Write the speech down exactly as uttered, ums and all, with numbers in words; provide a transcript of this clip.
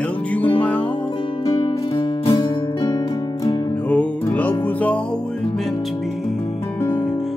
Held you in my arms. No, love was always meant to be.